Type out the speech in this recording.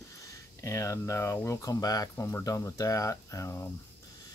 And we'll come back when we're done with that.